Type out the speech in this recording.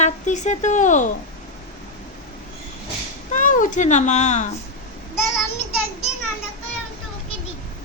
ডাকতিছে তো, তাও ওঠে না মা। দাঁড়া, আমি একদিন রান্না করে আমি তোমাকে দিচ্ছি।